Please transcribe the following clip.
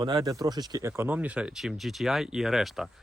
Вона йде трошечки економніше, ніж GTI і решта.